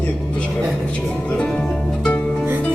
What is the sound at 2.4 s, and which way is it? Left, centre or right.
Music, right.